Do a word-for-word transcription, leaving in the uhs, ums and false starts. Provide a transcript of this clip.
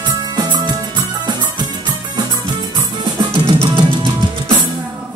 (no speech)